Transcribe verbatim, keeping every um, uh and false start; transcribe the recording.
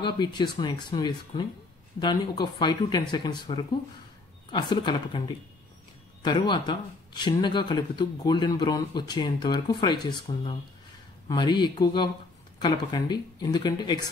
Beat చేసుకున్న ఎగ్స్ని వేసుకుని దాన్ని ఒక five to ten seconds వరకు అసలు కలపకండి. తరువాత చిన్నగా కలుపుతూ గోల్డెన్ బ్రౌన్ వచ్చేంత వరకు ఫ్రై చేసుకుందాం. మరీ ఎక్కువగా కలపకండి, ఎందుకంటే ఎగ్స్.